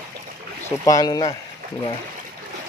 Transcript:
So paano na, di ba?